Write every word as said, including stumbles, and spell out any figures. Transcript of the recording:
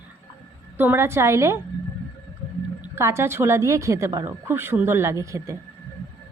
তোমরা চাইলে কাঁচা ছোলা দিয়ে খেতে পারো, খুব সুন্দর লাগে খেতে।